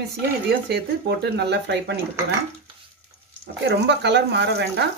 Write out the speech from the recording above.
இதையும் சேர்த்து போட்டு நல்லா ஃப்ரை பண்ணிக்க போகிறேன். ஓகே, ரொம்ப கலர் மாற வேண்டாம்.